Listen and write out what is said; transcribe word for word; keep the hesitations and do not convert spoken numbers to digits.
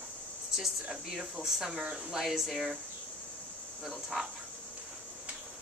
It's just a beautiful summer, light as air little top.